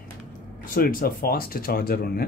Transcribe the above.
So it's a fast charger ஒன்று.